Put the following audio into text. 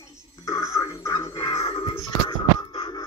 Look for the gummy bear.